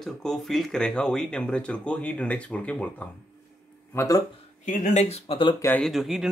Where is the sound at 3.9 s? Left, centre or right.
Left.